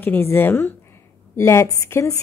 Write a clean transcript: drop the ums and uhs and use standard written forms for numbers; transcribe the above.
Mechanism, let's consider.